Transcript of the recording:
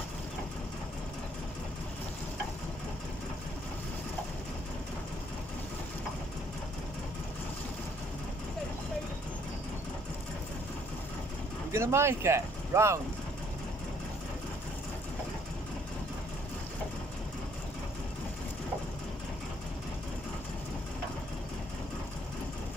We're gonna make it round.